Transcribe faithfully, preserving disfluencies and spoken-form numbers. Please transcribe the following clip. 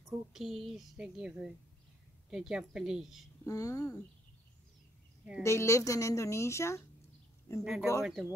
Cookies they give her, the Japanese. Mm. Yeah. They lived in Indonesia? In Bogor? No, that was the.